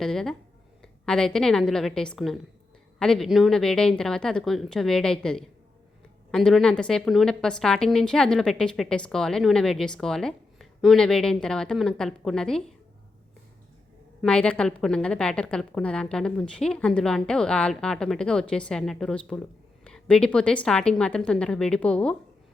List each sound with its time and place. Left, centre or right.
0.0 s a woman's voice: centre
14.2 s a woman's voice: centre